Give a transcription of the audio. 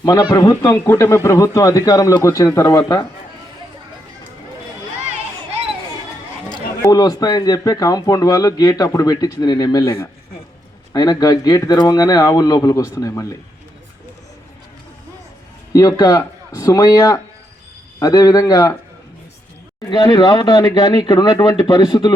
మన ప్రభుత్వం, కూటమి ప్రభుత్వం అధికారంలోకి వచ్చిన తర్వాత ఆవులు వస్తాయని చెప్పి కాంపౌండ్ వాళ్ళు గేట్ అప్పుడు పెట్టించింది నేను ఎమ్మెల్యేగా. అయినా గేట్ తెరవంగానే ఆవులు లోపలికి వస్తున్నాయి మళ్ళీ. ఈ యొక్క సుమయ్య అదేవిధంగా కానీ రావడానికి కానీ ఇక్కడ ఉన్నటువంటి పరిస్థితులు.